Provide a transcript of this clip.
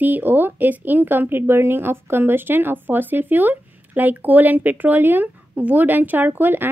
CO is incomplete burning of combustion of fossil fuel like coal and petroleum, wood and charcoal,